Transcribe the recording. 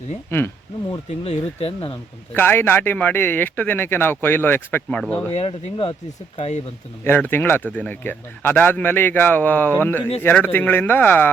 ಇನ್ನು 3 ತಿಂಗಳು ಇರುತ್ತೆ ಅಂತ ನಾನು ಅನ್ಕೊಂತ. ಕಾಯಿ ನಾಟಿ ಮಾಡಿ ಎಷ್ಟು ದಿನಕ್ಕೆ ನಾವು ಕೊಯ್ಲು ಎಕ್ಸ್ಪೆಕ್ಟ್ ಮಾಡ್ಬೋದು? ನಾವು 2 ತಿಂಗಳು 10 ದಿವಸಕ್ಕೆ ಕಾಯಿ ಬಂತು ನಮ್ಗೆ. 2 ತಿಂಗಳು 10 ದಿನಕ್ಕೆ. ಅದಾದ್ಮೇಲೆ ಈಗ ಒಂದು 2 ತಿಂಗಳಿಂದ.